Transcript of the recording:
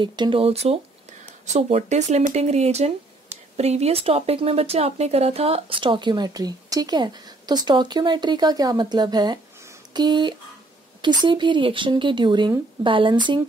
Reactant also. So what is limiting reagent? Previous topic में बच्चे आपने करा था स्टॉक्योमेट्री, ठीक है। तो स्टॉक्योमेट्री का क्या मतलब है कि किसी भी रिएक्शन के ड्यूरिंग बैलेंसिंग।